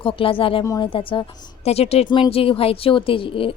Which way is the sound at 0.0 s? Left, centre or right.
Left.